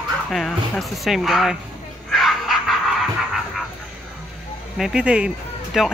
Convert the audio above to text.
Yeah, that's the same guy. Maybe they don't